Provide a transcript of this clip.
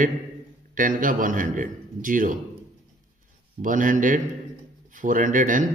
10 का 100, 0, 100, 400 and.